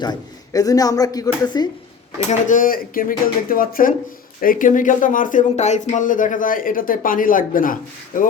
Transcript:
যায়। এই জন্য আমরা কী করতেছি, এখানে যে কেমিক্যাল দেখতে পাচ্ছেন, এই কেমিক্যালটা মারছি এবং টাইলস মারলে দেখা যায় এটাতে পানি লাগবে না এবং।